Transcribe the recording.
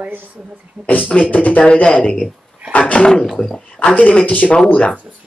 E smette di dare deleghe a chiunque, anche di metterci paura.